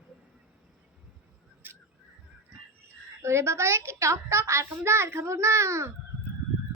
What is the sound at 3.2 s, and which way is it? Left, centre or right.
A child's voice, right.